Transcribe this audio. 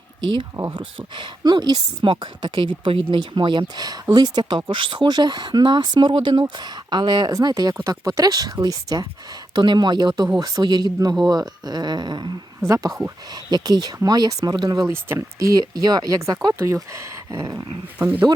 І агрусу. Ну і смак такий відповідний має. Листя також схоже на смородину, але знаєте, як отак потреш листя, то немає отого своєрідного запаху, який має смородинове листя. І я як закотую помідори,